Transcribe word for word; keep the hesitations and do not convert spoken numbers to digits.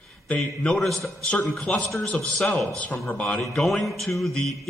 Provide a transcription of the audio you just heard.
They noticed certain clusters of cells from her body going to the